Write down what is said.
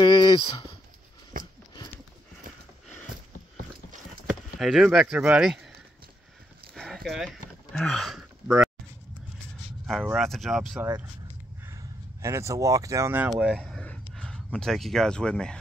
How you doing back there, buddy? Okay. Bruh. All right, we're at the job site, and it's a walk down that way. I'm gonna take you guys with me.